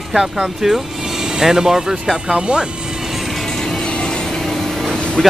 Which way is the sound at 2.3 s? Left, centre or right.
Right.